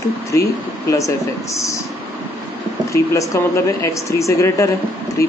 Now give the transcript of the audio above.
To 3 plus f x। 3 plus का मतलब है x 3 से ग्रेटर है, 3।